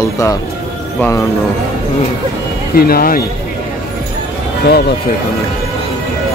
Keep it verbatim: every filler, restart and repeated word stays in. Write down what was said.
আলতা বানানো, কি নাই, সব আছে এখানে।